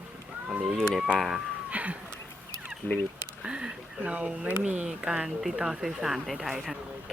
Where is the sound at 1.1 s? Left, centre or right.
Centre.